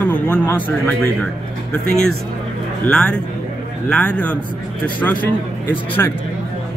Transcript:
Summon one monster in my graveyard. The thing is, Lad Destruction is checked.